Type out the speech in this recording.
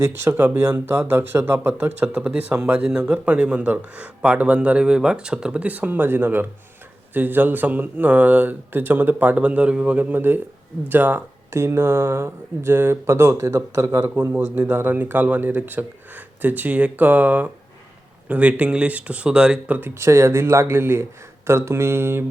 अधीक्षक अभियंता, दक्षता पथक, छत्रपती संभाजीनगर परिमंडळ, पाटबंधारे विभाग, छत्रपती संभाजीनगर. जे त्याच्यामध्ये पाटबंधारे विभागामध्ये ज्या तीन जे पदं होते, दप्तर कारकून, मोजणीदार आणि कालवा निरीक्षक, त्याची एक वेटिंग लिस्ट सुधारित प्रतीक्षा यादी लागलेली आहे. तर तुम्ही.